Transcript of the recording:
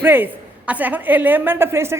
Phrase. আচ্ছা, এখন এই লেমব্যান্ডটা ফ্রেজটাকে।